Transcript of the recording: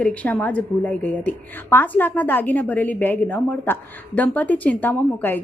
રિક્ષામાં જ ભૂલાઈ ગઈ હતી. 5 લાખના દાગીના ભરેલી બેગ ન મળતા દંપતી ચિંતામાં મુકાઈ.